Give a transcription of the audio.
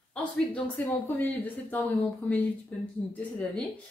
Ensuite, donc c'est mon premier livre de septembre et mon premier livre du Pumpkin de cette année.